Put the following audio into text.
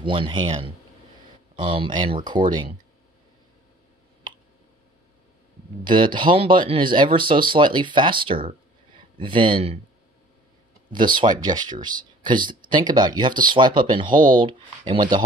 One hand, and recording. The home button is ever so slightly faster than the swipe gestures. Because think about it, you have to swipe up and hold, and with the